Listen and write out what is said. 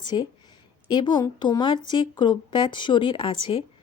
এবং তোমার যে ক্রব্যাত শরীর আছে।